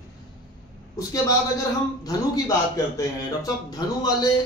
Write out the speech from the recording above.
उसके बाद अगर हम धनु की बात करते हैं डॉक्टर साहब, धनु वाले